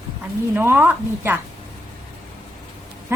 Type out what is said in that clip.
อันนี้เนาะนี่จ้ะ